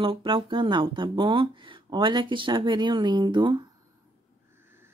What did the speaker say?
Logo para o canal, tá bom? Olha que chaveirinho lindo.